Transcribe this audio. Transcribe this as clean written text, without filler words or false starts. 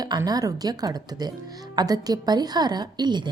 ಅನಾರೋಗ್ಯ ಕಾಡುತ್ತದೆ. ಅದಕ್ಕೆ ಪರಿಹಾರ ಇಲ್ಲಿದೆ.